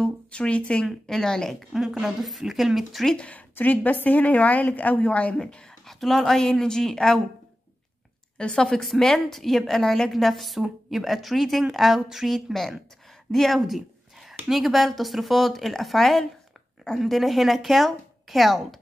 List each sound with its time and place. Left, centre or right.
0.0 s speech: left
1.0 s a woman's voice: centre
1.7 s a woman's voice: centre
3.2 s speech: left
3.5 s a woman's voice: left
5.3 s a woman's voice: left
5.9 s a woman's voice: centre
8.4 s a woman's voice: centre
13.3 s speech: centre